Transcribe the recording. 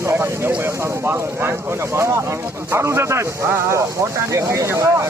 90, 91, 92, 592, 93. સારું છે સાહેબ.